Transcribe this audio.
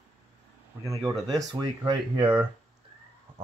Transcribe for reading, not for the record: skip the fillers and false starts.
We're going to go to this week right here.